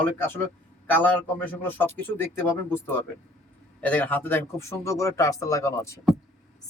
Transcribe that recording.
তাহলে আসলে colour combination গুলো সবকিছু দেখতে পাবেন, বুঝতে পারবেন। এই দেখেন হাতে দেখেন খুব সুন্দর করে টার্সেল লাগানো আছে।